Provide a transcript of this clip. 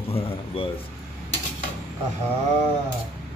हाँ, बस। आहा।